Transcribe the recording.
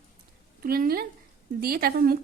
তুলে নিলেন, দিয়ে তারপর মুখ।